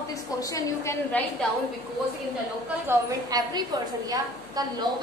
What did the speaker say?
This question you can write down because in the local government every person, yeah, the